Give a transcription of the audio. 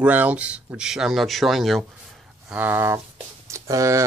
Ground, which I'm not showing you.